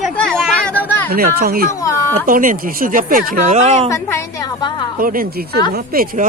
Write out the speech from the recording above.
对，对不对？很有创意，啊，多练几次就背起来了。分摊一点好不好？多练几次把它背起来。